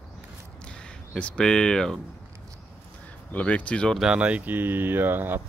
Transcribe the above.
इस पे मतलब एक चीज़ और ध्यान आई कि आप।